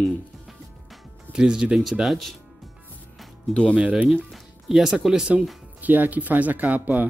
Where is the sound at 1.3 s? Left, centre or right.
Centre.